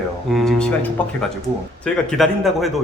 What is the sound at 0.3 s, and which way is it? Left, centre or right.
Speech, centre.